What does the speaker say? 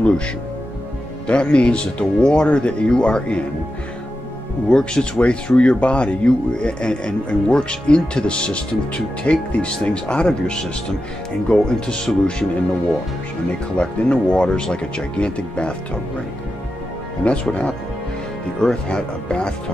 Solution. That means that the water that you are in works its way through your body and works into the system to take these things out of your system and go into solution in the waters. And they collect in the waters like a gigantic bathtub ring. And that's what happened. The earth had a bathtub.